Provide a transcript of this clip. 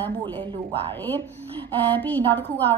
ဖို့လည်းလိုပါတယ်။ပြီးရင်နောက်တစ်ခုကတော့